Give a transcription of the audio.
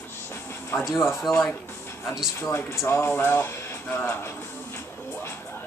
I do. I just feel like it's all out.